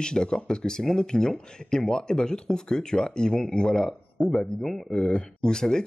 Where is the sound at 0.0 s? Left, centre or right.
Centre.